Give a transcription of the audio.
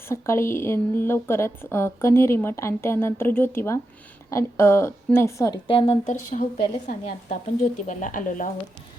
सकाळी लवकरच कन्हेरी मठ आणि त्यानंतर ज्योतिबा आणि नाही सॉरी, त्यानंतर शाहू पॅलेस आणि आत्ता आपण ज्योतिबाला आलेलो आहोत.